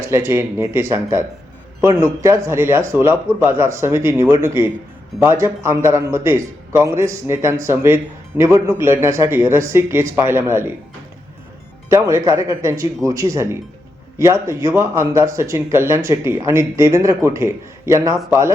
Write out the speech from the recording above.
असल्याचे नेते सांगतात. पण नुकत्याच झालेल्या सोलापूर बाजार समिती निवडणुकीत भाजप आमदारांमध्येच काँग्रेस नेत्यांसमवेत निवडणूक लढण्यासाठी रस्सीखेच पाहायला मिळाली. त्यामुळे कार्यकर्त्यांची गोची झाली. यात युवा आमदार सचिन कल्याण शेट्टी आणि देवेंद्र कोठे यांना पालक.